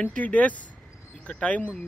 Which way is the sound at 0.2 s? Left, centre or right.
Left.